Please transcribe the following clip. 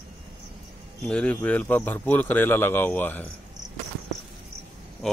मेरी बेल पर भरपूर करेला लगा हुआ है।